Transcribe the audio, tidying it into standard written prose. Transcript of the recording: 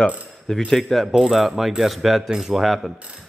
Up. If you take that bolt out, my guess, bad things will happen.